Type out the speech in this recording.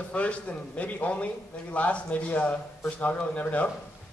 The first and maybe only, maybe last, maybe first inaugural, you never know.